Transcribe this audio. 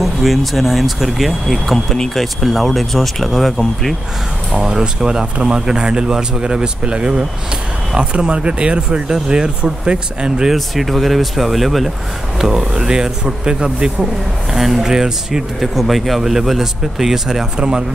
Veins and Heinz करके एक company का इस पर लाउड एग्जॉस्ट लगा हुआ है कंप्लीट। और उसके बाद after market handle bars वगैरह भी इस पर लगे हुए हैं। After market air filter, rear foot pegs and rear seat वगैरह भी इस पर अवेलेबल है। तो rear foot pack आप देखो and rear seat देखो भाई अवेलेबल है इस पर। तो ये सारे आफ्टर मार्केट।